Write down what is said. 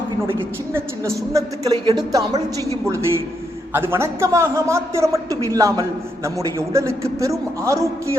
சின்ன சின்ன சுன்னத்துக்களை எடுத்து அமல் செய்யும் பொழுது அது வணக்கமாக மாத்திரம் மட்டும் இல்லாமல் நம்முடைய உடலுக்கு பெரும் ஆரோக்கிய.